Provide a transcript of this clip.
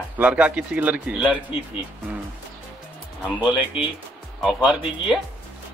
लड़का की थी कि लड़की? लड़की थी। हम बोले कि ऑफर दीजिए।